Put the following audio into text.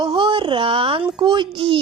Ранку,